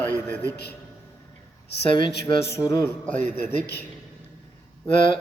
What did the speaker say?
Ayı dedik. Sevinç ve surur ayı dedik. Ve